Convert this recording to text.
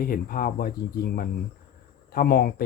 เห็นภาพว่าจริง ๆ มัน ถ้ามองเป็น